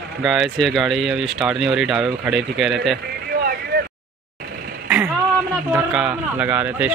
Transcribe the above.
Guys ये गाड़ी अभी स्टार्ट नहीं हो रही, ढाबे पे खड़ी थी, कह रहे थे धक्का लगा रहे थे।